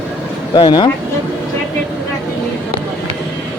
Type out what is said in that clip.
তাই না? একদম পেটে পুরা দিলেই।